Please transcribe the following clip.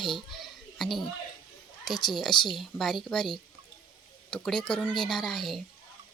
आणि त्याचे असे बारीक बारीक तुकडे करून घेणार आहे.